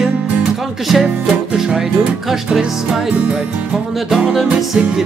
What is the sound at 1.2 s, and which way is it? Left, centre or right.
Music, centre.